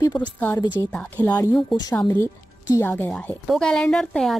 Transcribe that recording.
पुरस्कार विजेता खिलाड़ियों को शामिल किया गया है। तो कैलेंडर तैयार।